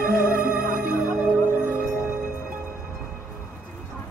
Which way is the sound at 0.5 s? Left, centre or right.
Centre.